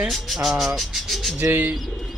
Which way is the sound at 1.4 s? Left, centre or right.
Right.